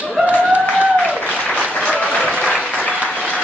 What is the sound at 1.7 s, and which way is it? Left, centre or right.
Applause, left.